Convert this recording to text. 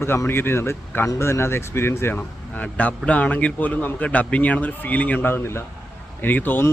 Communicate ചെയ്യുന്നുണ്ട്. കണ്ട് തന്നെ അത് എക്സ്പീരിയൻസ് ചെയ്യണം. ഡബ്ഡ് ആണെങ്കിൽ പോലും നമുക്ക് ഡബ്ബിങ് ആണെന്നൊരു ഫീലിംഗ് ഉണ്ടാകുന്നില്ല എനിക്ക് തോന്നുന്നു.